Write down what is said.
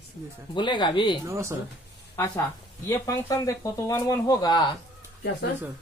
बोलेगा अभी? No sir. अच्छा, ये फंक्शन देखो तो 1 1 होगा। क्या सर?